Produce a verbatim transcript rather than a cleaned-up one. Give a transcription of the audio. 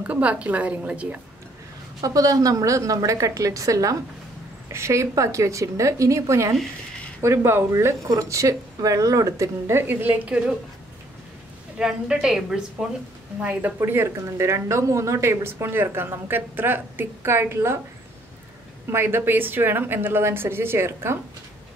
നമുക്ക് ബാക്കിയുള്ള കാര്യങ്ങൾ ചെയ്യാം. അപ്പോൾ ദാ നമ്മൾ നമ്മുടെ കട്ട്ലറ്റ്സ് എല്ലാം ഷേപ്പാക്കി വെച്ചിട്ടുണ്ട്. ഇനിയിപ്പോൾ ഞാൻ ഒരു ബൗളിൽ കുറച്ച് വെള്ളം എടുത്തിട്ടുണ്ട്. ഇതിലേക്കൊരു രണ്ട് ടേബിൾ സ്പൂൺ മൈദപ്പൊടി ചേർക്കുന്നുണ്ട്. രണ്ടോ മൂന്നോ ടേബിൾ സ്പൂൺ ചേർക്കാം. നമുക്ക് എത്ര തിക്കായിട്ടുള്ള മൈദ പേസ്റ്റ് വേണം എന്നുള്ളതനുസരിച്ച് ചേർക്കാം.